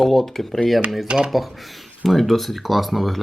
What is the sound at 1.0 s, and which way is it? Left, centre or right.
Speech, right.